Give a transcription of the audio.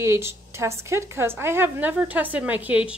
pH test kit because I have never tested my